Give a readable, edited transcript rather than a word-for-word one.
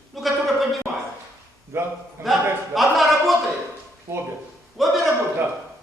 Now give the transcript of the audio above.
Ну, которая поднимает. Да? Да? Одна работает? Обе. Обе работают? Да.